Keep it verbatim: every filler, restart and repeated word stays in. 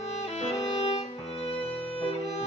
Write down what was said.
(no speech)